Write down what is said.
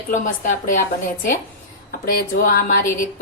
એટલો મસ્ત આપણે આ બને છે. આપણે જો આ મારી રીત.